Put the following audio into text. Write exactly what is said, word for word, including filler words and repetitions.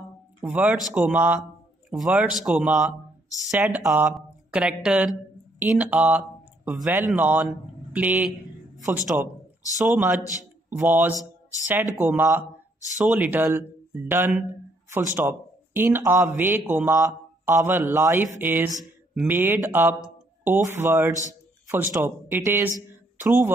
Words comma words comma said a character in a well-known play full stop. So much was said comma so little done full stop. In a way comma our life is made up of words full stop. It is through.